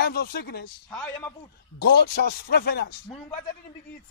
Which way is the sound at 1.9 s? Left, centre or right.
Left.